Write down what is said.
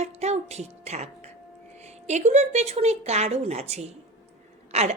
ঠিকঠাক। এগুলোর পেছনে কারণ আছে। আর